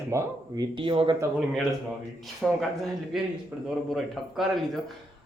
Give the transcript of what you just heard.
માં વીટીઓ વગર તો કોઈ મેળ જ ન આવે. વીટીઓ કાઢતા એટલે પહેરી પણ દોરો બોરો ઠપકારે લીધો.